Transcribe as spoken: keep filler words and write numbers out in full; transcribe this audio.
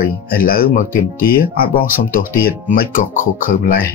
ឥឡូវមកទាមទារឲ្យបងសុំទោសទៀត មិនក៏ឃោរឃៅម្ល៉េះ។